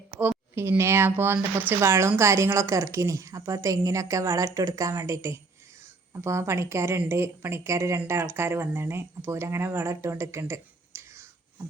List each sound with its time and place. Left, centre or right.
0.5 s speech: right